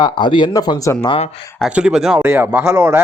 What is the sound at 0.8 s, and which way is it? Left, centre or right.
Speech, left.